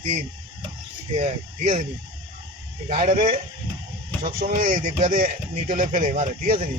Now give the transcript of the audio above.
3, 1, ঠিক আছে নি? গাড়িটারে সবসময় দেখবে নিটলে ফেলে মারে, ঠিক আছে নি?